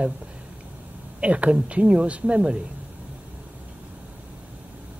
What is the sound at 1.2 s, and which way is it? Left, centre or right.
Speech, right.